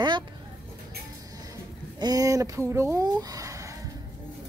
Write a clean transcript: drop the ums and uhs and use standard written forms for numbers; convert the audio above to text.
Nap. And a poodle.